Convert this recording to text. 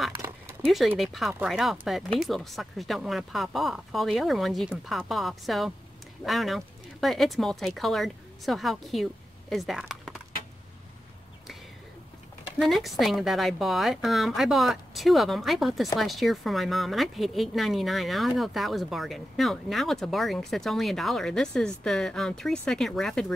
Usually they pop right off, but these little suckers don't want to pop off. All the other ones you can pop off, so I don't know. But it's multicolored, so how cute is that? The next thing that I bought, I bought two of them. I bought this last year for my mom, and I paid $8.99, and I thought that was a bargain. No, now it's a bargain because it's only $1. This is the 3-second rapid